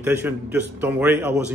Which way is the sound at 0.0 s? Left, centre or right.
Centre.